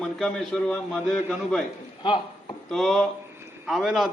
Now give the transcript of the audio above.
મનકામેશ્વર મહાદેવે કનુભાઈ. હા. તો આવેલા.